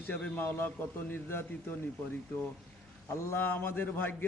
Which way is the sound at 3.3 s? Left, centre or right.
Left.